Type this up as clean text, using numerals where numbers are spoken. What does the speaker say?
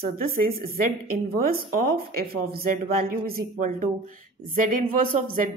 So this is z inverse of f of z value is equal to z inverse of z.